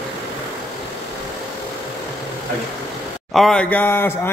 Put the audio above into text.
All right, guys, I